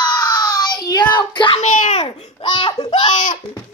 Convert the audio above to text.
Yo, come here!